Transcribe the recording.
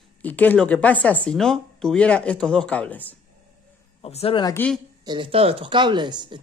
Y qué es lo que pasa si no tuviera estos dos cables. Observen aquí el estado de estos cables.